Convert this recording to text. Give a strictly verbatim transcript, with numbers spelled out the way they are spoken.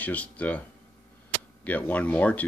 Just uh, get one more to.